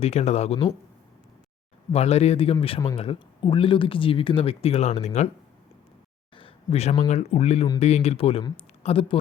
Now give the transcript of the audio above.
ശ്രദ്ധിക്കേണ്ടതാകുന്നു. വളരെയധികം വിഷമങ്ങൾ ഉള്ളിലൊതുക്കി ജീവിക്കുന്ന വ്യക്തികളാണ് നിങ്ങൾ. വിഷമങ്ങൾ ഉള്ളിലുണ്ട് എങ്കിൽ പോലും അത്.